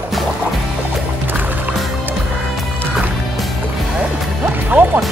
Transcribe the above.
Hey, so much.